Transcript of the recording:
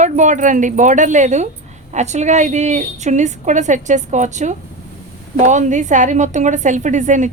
Border అండి, border లేదు. యాక్చువల్గా ఇది చున్నీస్ కూడా సెట్ చేసుకోవచ్చు. బాగుంది. శారీ మొత్తం కూడా సెల్ఫ్ డిజైన్.